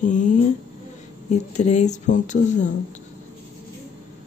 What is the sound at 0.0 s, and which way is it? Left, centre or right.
Speech, left.